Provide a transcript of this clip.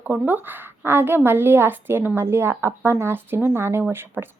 ಕೊಂಡು ಹಾಗೆ ಮಲ್ಲಿ ಆಸ್ತಿಯನ್ನು, ಮಲ್ಲಿ ಅಪ್ಪನ ಆಸ್ತಿನೂ ನಾನೇ ವಶಪಡಿಸ್ಕೊಂಡು.